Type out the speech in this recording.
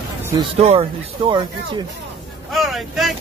It's his store. His store. It's you. All right, thank